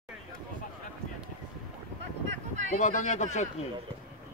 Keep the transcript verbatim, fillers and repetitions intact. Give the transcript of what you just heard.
Kuba do niego przetnij.